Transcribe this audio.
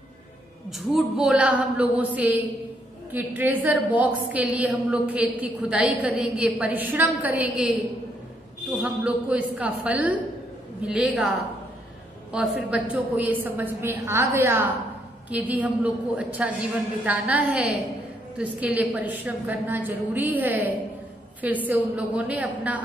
झूठ बोला हम लोगों से कि ट्रेजर बॉक्स के लिए हम लोग खेत की खुदाई करेंगे, परिश्रम करेंगे तो हम लोग को इसका फल मिलेगा। और फिर बच्चों को ये समझ में आ गया कि यदि हम लोग को अच्छा जीवन बिताना है तो इसके लिए परिश्रम करना जरूरी है। फिर से उन लोगों ने अपना